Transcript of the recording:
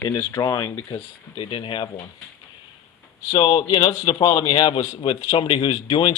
in this drawing because they didn't have one. So, you know, this is the problem you have with somebody who's doing